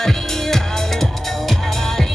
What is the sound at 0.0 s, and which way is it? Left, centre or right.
Music, centre.